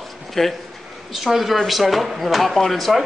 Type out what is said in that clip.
Okay, let's try the driver's side out. I'm going to hop on inside.